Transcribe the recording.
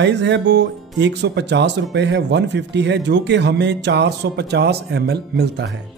Price है वो 150 रुपये है, 150 है, जो कि हमें 450 ml मिलता है।